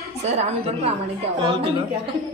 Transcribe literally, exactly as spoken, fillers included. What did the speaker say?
Sir, आम्ही पण प्रामाणिक आहोत. कॉल केला.